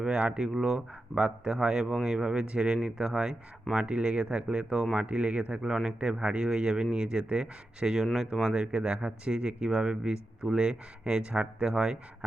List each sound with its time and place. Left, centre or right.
0.0 s speech: centre
2.7 s speech: centre; by 5.7 s right
5.7 s speech: centre